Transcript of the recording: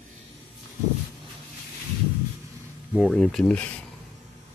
More emptiness.